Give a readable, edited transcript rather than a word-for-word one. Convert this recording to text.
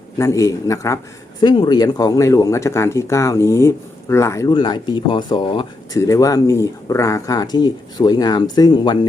นั่นเองนะครับ ซึ่งเหรียญของในหลวงรัชกาลที่ 9 นี้ หลายรุ่นหลายปีพศ ถือได้ว่ามีราคาที่สวยงาม ซึ่งวัน